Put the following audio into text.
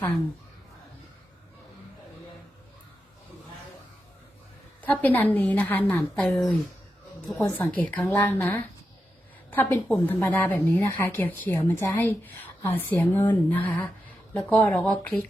ตัง ถ้าเป็นอันนี้นะคะหนามเตย ทุกคนสังเกตข้างล่างนะ ถ้าเป็นปุ่มธรรมดาแบบนี้นะคะ เขียวๆมันจะให้ เสียเงินนะคะ แล้วก็เราก็คลิก